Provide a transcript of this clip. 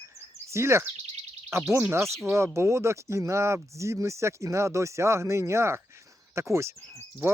цілях або на свободах і на здібностях, і на досягненнях. Так ось.